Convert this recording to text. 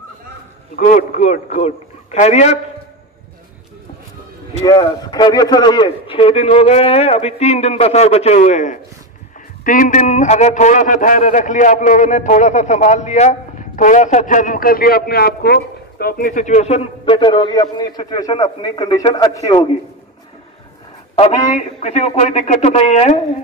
Good good good. खैरियत? Yes, खैरियत से रहिए। 6 दिन हो गए हैं, अभी 3 दिन बस और बचे हुए हैं। 3 दिन अगर थोड़ा सा धैर्य रख लिया आप लोगों ने, थोड़ा सा संभाल लिया, थोड़ा सा जज्ब कर लिया अपने आप को, तो अपनी सिचुएशन बेटर होगी, अपनी सिचुएशन, अपनी कंडीशन अच्छी होगी। अभी किसी को कोई दिक्कत तो नहीं है?